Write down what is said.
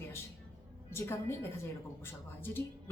আসে, যে কারণে দেখা যায় এরকম উপসর্গ হয়, যেটি।